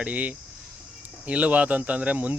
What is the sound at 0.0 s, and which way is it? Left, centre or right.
Speech, right.